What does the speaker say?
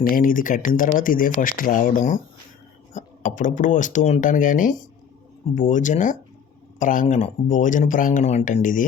నేను ఇది కట్టిన తర్వాత ఇదే ఫస్ట్ రావడం. అప్పుడప్పుడు వస్తూ ఉంటాను కానీ భోజన ప్రాంగణం అంటండి ఇది.